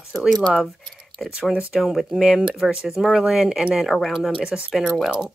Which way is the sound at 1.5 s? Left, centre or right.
Right.